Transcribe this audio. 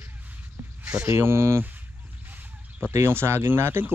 Pati yung saging natin.